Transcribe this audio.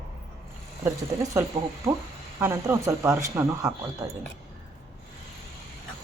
ಅದರ ಜೊತೆಗೆ ಸ್ವಲ್ಪ ಉಪ್ಪು, ಆನಂತರ ಒಂದು ಸ್ವಲ್ಪ ಅರಿಶಿನನೂ ಹಾಕ್ಕೊಳ್ತಾ ಇದ್ದೀನಿ.